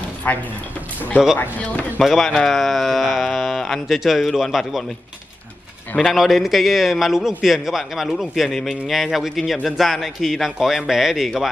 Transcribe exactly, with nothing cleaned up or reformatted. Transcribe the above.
Phanh. Được không? Mời các bạn uh, ăn chơi chơi đồ ăn vặt với bọn mình. Mình đang nói đến cái, cái má lúm đồng tiền các bạn, cái má lúm đồng tiền thì mình nghe theo cái kinh nghiệm dân gian ấy, khi đang có em bé thì các bạn.